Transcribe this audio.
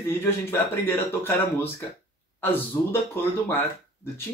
Vídeo a gente vai aprender a tocar a música Azul da Cor do Mar, do Tim.